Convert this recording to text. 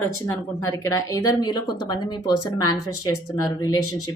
వచ్చింది అనుకుంటున్నారు ఇక్కడ. ఏదర్ మీలో కొంతమంది మీ పర్సన్ మేనిఫెస్ట్ చేస్తున్నారు రిలేషన్షిప్.